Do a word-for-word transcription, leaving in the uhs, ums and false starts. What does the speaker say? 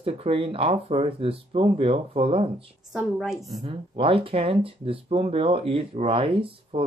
The crane offer the spoonbill for lunch? Some rice. Mm-hmm. Why can't the spoonbill eat rice for